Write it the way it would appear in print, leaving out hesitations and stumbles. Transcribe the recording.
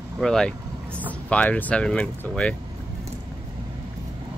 We're like 5 to 7 minutes away.